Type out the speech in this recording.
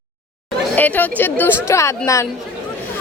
এটা হচ্ছে দুষ্ট আদনান।